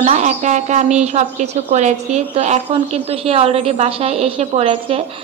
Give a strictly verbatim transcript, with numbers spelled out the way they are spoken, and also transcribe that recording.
না, একা একা আমি সব কিছু করেছি। তো এখন কিন্তু সে অলরেডি বাসায় এসে পড়েছে।